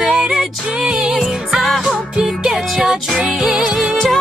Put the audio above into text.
Faded jeans, I hope you get your dreams.